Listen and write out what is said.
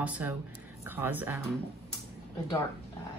Also cause a dark